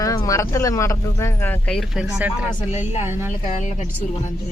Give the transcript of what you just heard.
மரத்துல மாட்டுறதுக்கு தான் கயிறு பெருசா. வாசல்ல இல்லை, அதனால காலையில் கடிச்சு கொண்டாந்து.